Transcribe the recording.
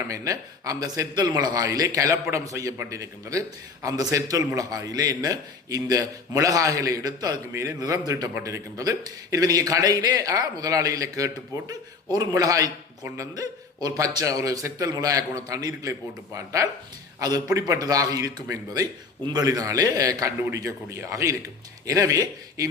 என்ன, அந்த செத்தல் மிளகாயிலே கலப்படம் செய்யப்பட்டிருக்கின்றது. அந்த செத்தல் மிளகாயிலே என்ன, இந்த மிளகாய்களை எடுத்து அதுக்கு மேலே நிறம் தீட்டப்பட்டிருக்கின்றது. இது நீங்கள் கடையிலே முதலாளியிலே கேட்டு போட்டு ஒரு மிளகாய் கொண்டு வந்து ஒரு பச்சை ஒரு செத்தல் மிளகாய் கொண்டு தண்ணீருக்குள்ளே போட்டு பார்த்தால் அது எப்படிப்பட்டதாக இருக்கும் என்பதை உங்களினாலே கண்டுபிடிக்கக்கூடியதாக இருக்கும். எனவே.